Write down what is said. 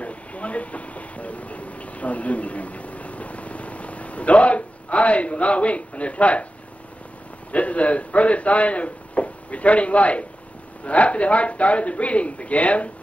The dog's eyes will now wink when they're touched. This is a further sign of returning life. So after the heart started, the breathing began.